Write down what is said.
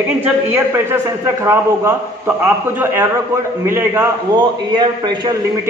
लेकिन जब air pressure sensor खराब होगा तो आपको जो एरर कोड मिलेगा वो air pressure limiting.